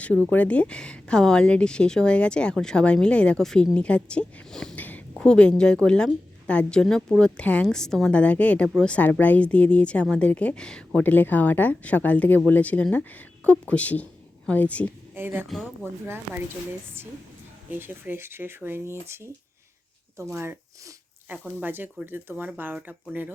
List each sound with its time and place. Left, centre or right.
0.0 s speech: centre
4.8 s a sound: left
5.2 s speech: centre
11.0 s speech: left
15.1 s speech: right
15.4 s speech: centre
16.0 s speech: right
17.7 s speech: right